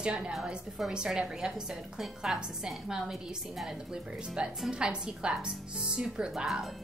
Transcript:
Don't know is before we start every episode, Clint claps us in. Well, maybe you've seen that in the bloopers, but sometimes he claps super loud.